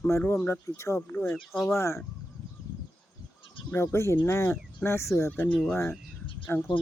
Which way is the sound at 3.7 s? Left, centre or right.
Left.